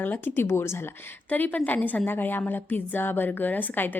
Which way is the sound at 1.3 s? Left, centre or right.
Left.